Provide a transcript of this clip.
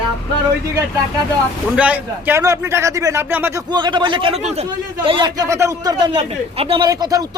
আপনার ওই জায়গায় টাকা দেওয়া। কেন আপনি টাকা দিবেন? আপনি আমাকে কুয়াকাটা বললে কেন তুলছেন? এই একটা কথার উত্তর দেন না আপনি। আপনি আমার এই কথার উত্তর।